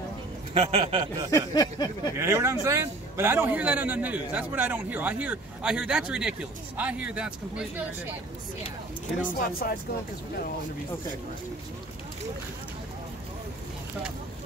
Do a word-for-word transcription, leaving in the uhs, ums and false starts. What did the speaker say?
You hear what I'm saying? But I don't hear that on the news. That's what I don't hear. I hear, I hear that's ridiculous. I hear that's completely ridiculous. Yeah. Can we swap sides, Glenn? Because we got all interviews. Okay.